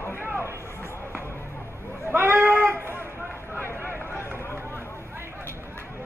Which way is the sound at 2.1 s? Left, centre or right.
Right.